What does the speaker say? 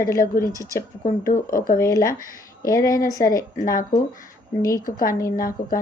చెడుల గురించి చెప్పుకుంటూ ఒకవేళ ఏదైనా సరే నాకు నీకు కానీ నాకు కానీ.